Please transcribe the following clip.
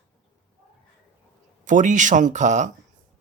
পরিসংখ্যা।